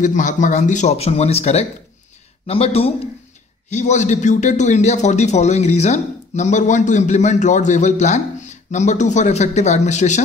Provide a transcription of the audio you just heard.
With Mahatma Gandhi, so option 1 is correct. Number 2, he was deputed to India for the following reason. Number 1, to implement Lord Wavell plan. Number 2, for effective administration.